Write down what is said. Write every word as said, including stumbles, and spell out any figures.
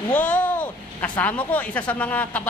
Wow! Kasama ko isa sa mga kabataan.